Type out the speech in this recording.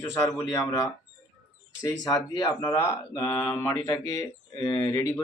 সার বলি আমরা, সেই সার দিয়ে আপনারা মাটিটাকে রেডি করে।